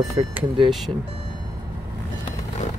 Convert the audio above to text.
Perfect condition.